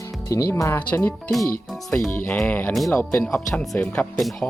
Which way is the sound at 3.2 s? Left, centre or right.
Centre.